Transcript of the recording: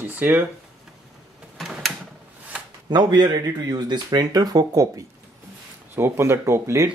Is here. Now we are ready to use this printer for copy. So open the top lid.